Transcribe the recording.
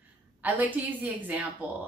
I like to use the example